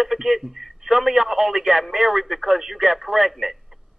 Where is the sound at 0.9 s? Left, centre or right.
Right.